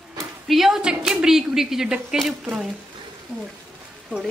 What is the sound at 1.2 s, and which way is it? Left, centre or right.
Speech, centre.